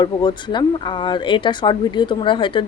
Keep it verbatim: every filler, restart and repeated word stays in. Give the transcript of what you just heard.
গল্প করছিলাম। আর এটা শর্ট ভিডিও, তোমরা হয়তো।